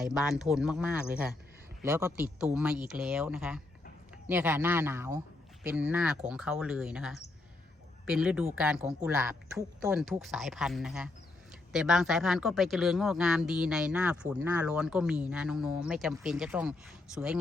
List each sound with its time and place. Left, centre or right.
0.0 s a man's voice: centre